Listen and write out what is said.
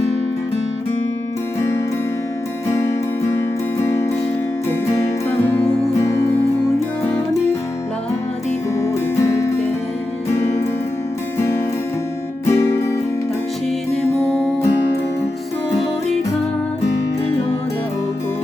오늘 밤 우연히 라디오를 켤 때 당신의 목소리가 흘러나오고.